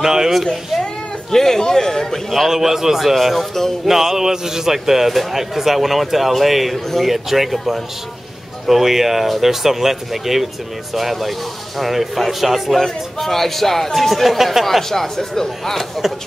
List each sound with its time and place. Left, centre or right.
0.0 s a man's voice: centre
1.3 s speech: centre
2.5 s a man's voice: centre
14.1 s speech: centre